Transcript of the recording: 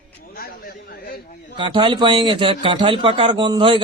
কাঁঠাল পাই গেছে, কাঁঠাল পাকার গন্ধই।